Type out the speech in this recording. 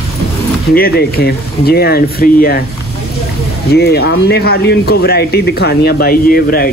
ये देखें, ये हैंड फ्री है। ये हमने खाली उनको वैरायटी दिखानी है भाई, ये वैरायटी।